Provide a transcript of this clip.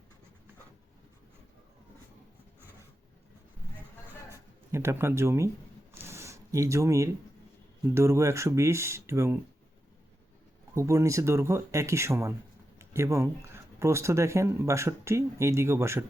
এটা আপনার জমি। এই জমির দৈর্ঘ্য 120 এবং উপর নিচে দৈর্ঘ্য একই সমান এবং প্রস্থ দেখেন 62, এই দিকেও 62।